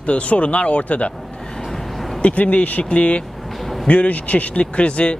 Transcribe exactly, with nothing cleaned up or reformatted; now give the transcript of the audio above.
Sorunlar ortada. İklim değişikliği, biyolojik çeşitlilik krizi,